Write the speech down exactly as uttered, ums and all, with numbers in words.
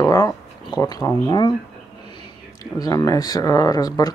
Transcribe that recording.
Котлона. Замес, разбъркам.